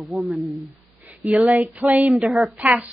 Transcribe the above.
Woman. You lay claim to her past.